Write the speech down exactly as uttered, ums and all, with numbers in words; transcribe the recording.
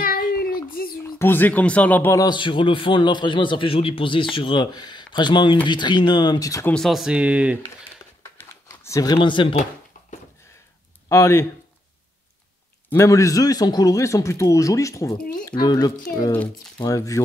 A eu le dix-huit. Posé comme ça là-bas, là, sur le fond, là, franchement, ça fait joli posé sur, euh, franchement, une vitrine, un petit truc comme ça, c'est... C'est vraiment sympa. Allez. Même les œufs, ils sont colorés, ils sont plutôt jolis, je trouve. Oui, le, le, avec, euh, euh, ouais, violet.